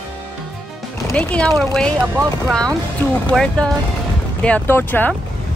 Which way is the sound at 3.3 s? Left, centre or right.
Centre.